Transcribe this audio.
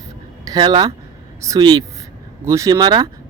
ঠেলা, সুইপ, ঘুষি মারা।